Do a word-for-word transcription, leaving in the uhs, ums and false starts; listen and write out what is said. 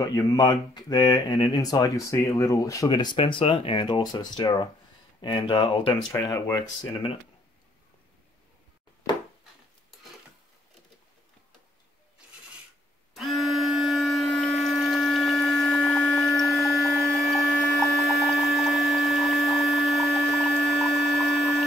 Got your mug there, and then inside you'll see a little sugar dispenser and also a stirrer. And uh, I'll demonstrate how it works in a minute.